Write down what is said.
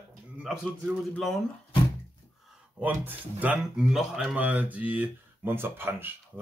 Absolut Zero, die blauen. Und dann noch einmal die Monster Punch.